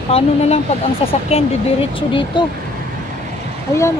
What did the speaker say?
Paano na lang pag ang sasakyan didiretso dito? Ayan.